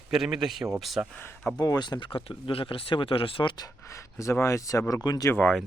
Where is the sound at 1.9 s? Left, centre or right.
Left.